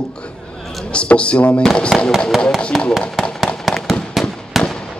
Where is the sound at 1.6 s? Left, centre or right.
Centre.